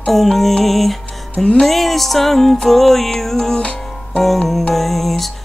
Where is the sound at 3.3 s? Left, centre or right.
Centre.